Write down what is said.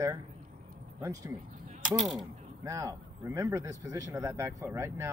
There. Lunge to me. Boom. Now, remember this position of that back foot, right? Now.